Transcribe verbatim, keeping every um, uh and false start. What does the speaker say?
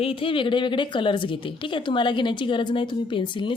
इथे वेगळे वेगळे कलर्स घेते. ठीक आहे, तुम्हाला घेण्याची गरज नाही, तुम्ही पेन्सिलने.